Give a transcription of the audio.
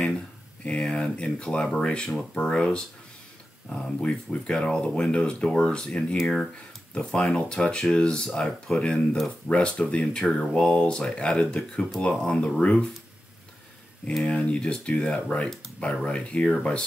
And in collaboration with Burrows. We've got all the windows, doors in here. The final touches, I've put in the rest of the interior walls. I added the cupola on the roof, and you just do that right by right here by